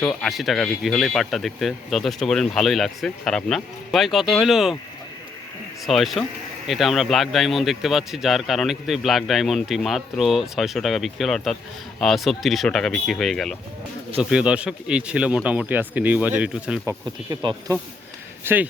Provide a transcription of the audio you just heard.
80 টাকা বিক্রি হলে। এই পাটটা দেখতে যথেষ্ট পরিমাণ ভালোই লাগছে, খারাপ না। ভাই কত হলো? 600। এটা আমরা ব্ল্যাক ডায়মন্ড দেখতে পাচ্ছি, যার কারণে কিন্তু এই ব্ল্যাক ডায়মন্ডটি মাত্র 600 টাকা বিক্রি হলো, অর্থাৎ 3600 টাকা বিক্রি হয়ে গেল। তো প্রিয় দর্শক, এই ছিল মোটামুটি আজকে নিউ বাজার ইউটিউব চ্যানেল পক্ষ থেকে তথ্য। সেই।